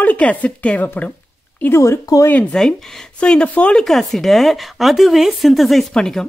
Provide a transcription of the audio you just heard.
Folic acid தேவைப்படும். இது ஒரு கோஎன்சைம். ஸோ இந்த ஃபோலிக் ஆசிடை அதுவே சிந்தசைஸ் பண்ணிக்கும்.